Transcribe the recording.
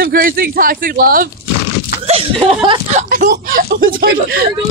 Embracing toxic love. I was like,